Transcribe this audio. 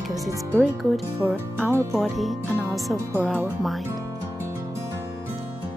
Because it's very good for our body and also for our mind.